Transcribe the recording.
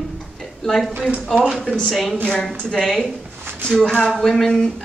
Like we've all been saying here today, to have women